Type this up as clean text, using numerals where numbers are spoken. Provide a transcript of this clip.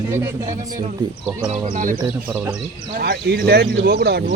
గురించి మన సేఫ్టీ, ఒకవేళ వాళ్ళు లేట్ అయినా పర్వాలేదు.